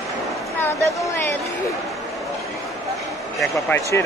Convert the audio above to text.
Não, tô com medo. Quer que o papai tire?